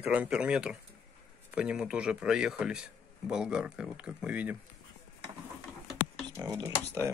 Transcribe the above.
Микроамперметр, по нему тоже проехались болгаркой, вот как мы видим. Сейчас мы его даже вставим.